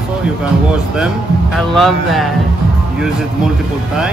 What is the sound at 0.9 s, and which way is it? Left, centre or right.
Speech, centre.